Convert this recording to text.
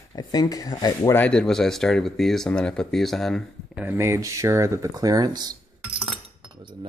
I think what I did was I started with these and then I put these on, and I made sure that the clearance was enough.